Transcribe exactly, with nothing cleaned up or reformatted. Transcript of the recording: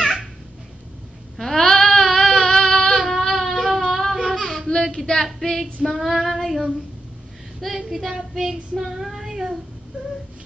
Ah, look at that big smile. Look at that big smile.